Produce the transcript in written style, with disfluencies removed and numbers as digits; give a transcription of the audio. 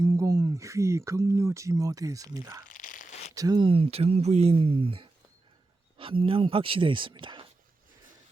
인공휘 극류지묘 되어 있습니다. 정부인 함양 박씨 되어 있습니다.